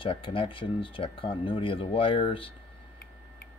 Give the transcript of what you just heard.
Check connections, check continuity of the wires.